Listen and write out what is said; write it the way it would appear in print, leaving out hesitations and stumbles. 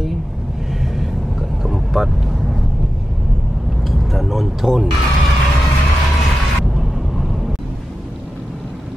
Ke tempat kita nonton.